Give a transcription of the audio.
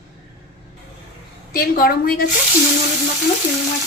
তেল গরম হয়ে গেছে, নুন হলুদ মাখানো চিংড়ি মাছ।